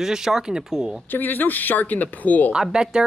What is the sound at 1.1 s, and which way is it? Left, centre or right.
Speech, left.